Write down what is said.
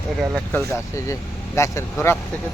এটা লটকল গাছ, এই যে গাছের গোড়ার থেকে।